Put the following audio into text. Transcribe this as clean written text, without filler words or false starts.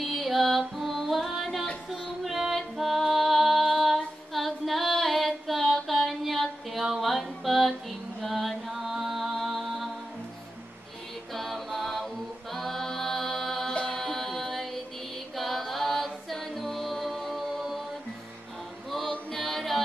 Apo, anak sumrekkan, agnaedka kaniak ti awan patingganan. Dika maupay, dika agsanod, ammok